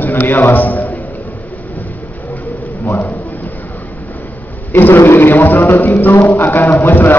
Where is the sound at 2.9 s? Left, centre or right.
Left.